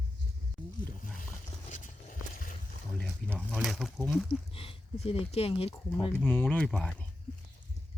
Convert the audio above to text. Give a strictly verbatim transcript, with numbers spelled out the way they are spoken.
อุ้ยดอกงามครับ เอาแล้วพี่น้องเอาแล้วครับผม สิได้แกงเห็ดขมเลย ขอเป็นหมูเลยบาทนี่